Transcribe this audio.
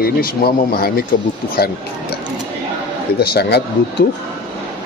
Ini semua memahami kebutuhan kita. Kita sangat butuh.